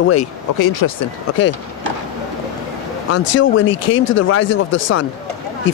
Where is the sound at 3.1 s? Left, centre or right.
Left.